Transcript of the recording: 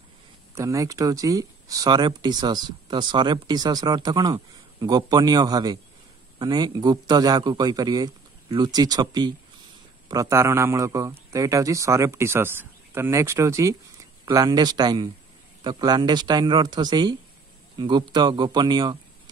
ତ ନେକ୍ସଟ ହେଉଛି ସରେପ୍ଟିସସ୍। ତ ସରେପ୍ଟିସସ୍ର ଅର୍ଥ କ'ଣ? ଗୋପନୀୟ ଭାବେ, ମାନେ ଗୁପ୍ତ ଯାହାକୁ କହିପାରିବେ, ଲୁଚି ଛପି, ପ୍ରତାରଣାମୂଳକ। ତ ଏଇଟା ହେଉଛି ସରେପ୍ଟିସସ୍। ତ ନେକ୍ସଟ ହେଉଛି କ୍ଲାଣ୍ଡେଷ୍ଟାଇନ୍। ତ କ୍ଲାଣ୍ଡେଷ୍ଟାଇନ୍ର ଅର୍ଥ ସେଇ ଗୁପ୍ତ, ଗୋପନୀୟ।